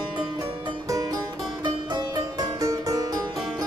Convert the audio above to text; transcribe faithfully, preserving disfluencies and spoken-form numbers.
(no speech)